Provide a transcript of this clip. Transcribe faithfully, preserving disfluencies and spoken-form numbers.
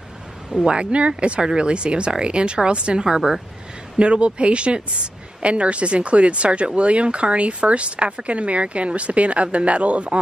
Wagner. It's hard to really see, I'm sorry. In Charleston Harbor. Notable patients and nurses included Sergeant William Carney, first African-American recipient of the Medal of